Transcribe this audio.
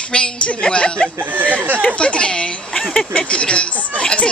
Trained him well. Fucking A. Kudos. I've said